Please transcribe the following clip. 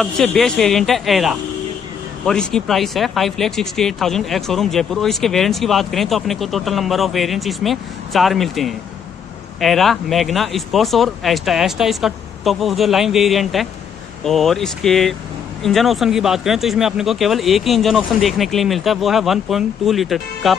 सबसे best variant है era और इसकी प्राइस है 5,68,000 एक्स शोरूम जयपुर। और इसके वेरिएंट्स की बात करें तो अपने को total number of variants इसमें 4 मिलते हैं, era, Magna, sports और एस्टा। एस्टा इसका top of the line variant है। और इसके इंजन ऑप्शन की बात करें तो इसमें अपने को केवल एक ही इंजन ऑप्शन देखने के लिए मिलता है, वो है 1.2 लीटर का।